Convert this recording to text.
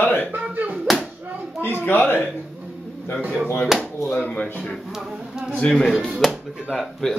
Got it. He's got it. Don't get wine all over my shoe. Zoom in. Look at that bit.